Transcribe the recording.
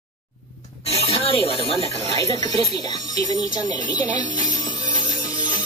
ハーレーはど真ん中のアイザック・プレスリーだ。ディズニーチャンネル見てね。